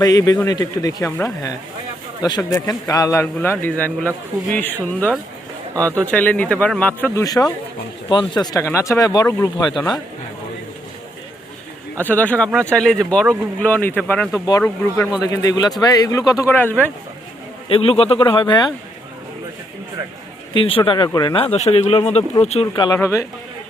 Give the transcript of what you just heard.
ভাই এই বেগুনিটা একটু দেখি আমরা। হ্যাঁ দর্শক দেখেন কালারগুলা, ডিজাইনগুলা খুবই সুন্দর। তো চাইলে নিতে পারেন মাত্র 250 টাকা। না আচ্ছা ভাই, বড় গ্রুপ হয়তো না? আচ্ছা দর্শক, আপনারা চাইলে যে বড় গ্রুপগুলো নিতে পারেন। তো বড় গ্রুপের মধ্যে কিন্তু এগুলো আছে। ভাই এগুলো কত করে আসবে? এগুলো কত করে হয় ভাইয়া? 300 টাকা করে না? দর্শক এগুলোর মধ্যে প্রচুর কালার হবে।